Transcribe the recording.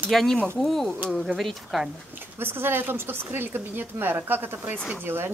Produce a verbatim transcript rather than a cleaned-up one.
Я не могу э, говорить в камеру. Вы сказали о том, что вскрыли кабинет мэра. Как это происходило?